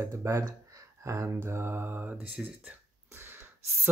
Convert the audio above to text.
The bag, and this is it.